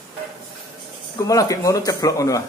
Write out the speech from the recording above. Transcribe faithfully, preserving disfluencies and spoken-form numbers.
Iku malah kayak ngono ceblok ngono ah.